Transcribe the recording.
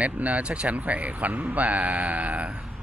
Nét chắc chắn, khỏe khoắn và.